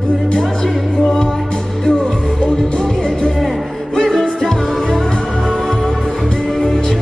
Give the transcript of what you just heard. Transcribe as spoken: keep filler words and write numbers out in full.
푸른 다짐과 또 오늘 보게 돼. We don't stop now.